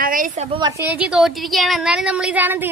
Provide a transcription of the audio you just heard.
Guys, അപ്പൊ വർഷ ചേച്ചി തോറ്റിരിക്കുകയാണ്. എന്നാലും നമ്മൾ ഈ സാധനം.